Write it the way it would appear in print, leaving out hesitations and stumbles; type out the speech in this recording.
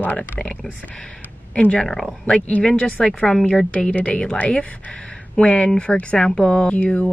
Lot of things in general, like even just like from your day-to-day life. When, for example, you